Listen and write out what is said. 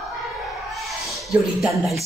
Y ahorita anda el